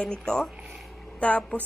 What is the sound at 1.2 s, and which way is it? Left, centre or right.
Speech, left.